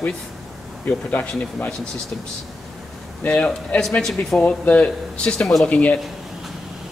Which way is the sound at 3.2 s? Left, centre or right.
Left.